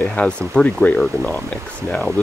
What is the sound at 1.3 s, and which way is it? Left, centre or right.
Speech, centre.